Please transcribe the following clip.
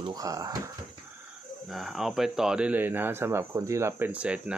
ลูกค้า นะเอาไปต่อได้เลยนะสำหรับคนที่รับเป็นเซตนะ